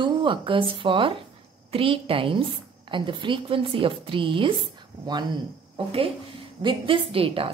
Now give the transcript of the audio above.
2 occurs for 3 times and the frequency of 3 is 1. Okay, with this data,